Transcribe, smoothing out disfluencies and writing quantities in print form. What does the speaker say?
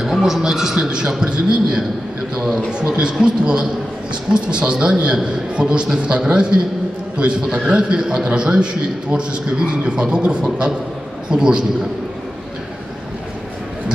Мы можем найти следующее определение. Это фотоискусство, искусство создания художественной фотографии, то есть фотографии, отражающей творческое видение фотографа как художника.